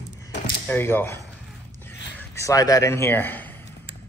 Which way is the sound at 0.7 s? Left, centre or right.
Left.